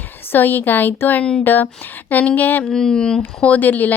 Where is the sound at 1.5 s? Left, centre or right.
Left.